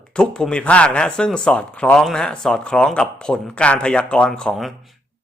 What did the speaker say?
ทุกภูมิภาคนะฮะซึ่งสอดคล้องนะฮะสอดคล้องกับผลการพยากรณ์ของ